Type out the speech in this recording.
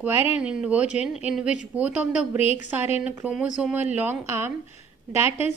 Acquire an inversion in which both of the breaks are in a chromosomal long arm, that is,